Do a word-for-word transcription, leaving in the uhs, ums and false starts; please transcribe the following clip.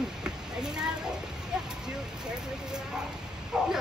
Ready, Natalie? Yeah. Do you care if we go around? No.